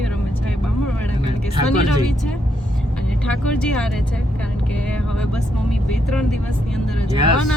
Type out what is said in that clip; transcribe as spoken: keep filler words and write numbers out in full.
અમે જાય બામણવાડા, કારણ કે શનિ રવિ છે અને ઠાકોરજી હારે છે, કારણ કે હવે બસ મમ્મી બે ત્રણ દિવસની અંદર જ આવવાના.